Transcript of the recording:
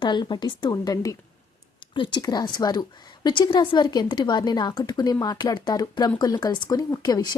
పఠిస్తూ ఉండండి. వృశ్చిక రాశి వారు. వృశ్చిక రాశి వారికి ఎంతటి వారినైనా ఆకట్టుకుని మాట్లాడతారు. ప్రముఖులను కలుసుకుని ముఖ్య విషయాలు.